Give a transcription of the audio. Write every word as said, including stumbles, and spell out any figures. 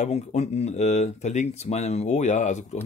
Unten äh, verlinkt zu meinem M M O, ja, also guckt auch.